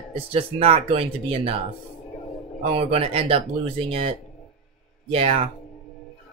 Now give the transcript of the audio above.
It's just not going to be enough. Oh, we're going to end up losing it. Yeah.